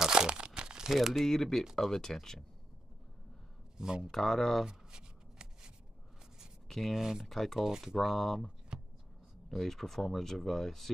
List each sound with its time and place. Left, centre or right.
0.0 s crumpling: centre
0.9 s speech: centre
1.2 s speech: centre
3.7 s speech: centre
4.1 s speech: centre
4.6 s shuffling cards: centre
6.7 s speech: centre
7.0 s speech: centre
7.2 s speech: centre
7.5 s speech: centre
7.8 s speech: centre
9.5 s speech: centre